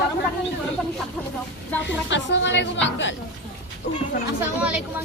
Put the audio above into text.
আসসালামু আলাইকুম আঙ্কেল। আসসালামু আলাইকুম।